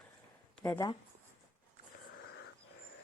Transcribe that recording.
Neden?